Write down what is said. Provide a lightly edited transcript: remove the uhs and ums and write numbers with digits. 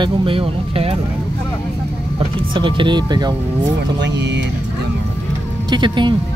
Pega o meu, eu não quero. Pra que que você vai querer pegar o outro no banheiro, entendeu, amor? O que que tem?